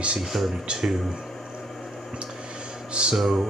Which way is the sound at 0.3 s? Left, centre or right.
Right.